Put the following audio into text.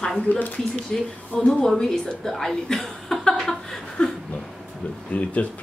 Triangular piece. She said, oh, no worry, it's the third eyelid. No, you just.